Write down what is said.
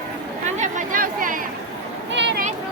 મજા આવશે અહીંયા.